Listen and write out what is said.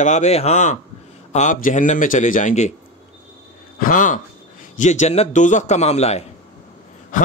जवाब है हाँ, आप जहन्नम में चले जाएंगे। हाँ, ये जन्नत दोज़ख का मामला है।